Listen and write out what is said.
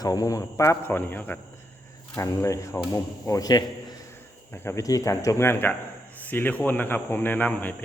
เข้ามุมปั๊บเข้านี่เขาก็ หันเลยเข้ามุมโอเค นะครับวิธีการจบงานกะซิลิโคนนะครับ ผมแนะนำให้